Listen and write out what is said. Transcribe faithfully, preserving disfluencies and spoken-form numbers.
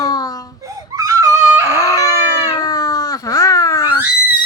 હા.